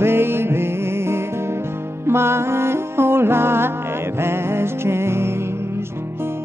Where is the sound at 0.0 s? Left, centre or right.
Right.